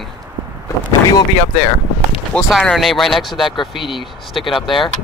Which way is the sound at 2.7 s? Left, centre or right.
Centre.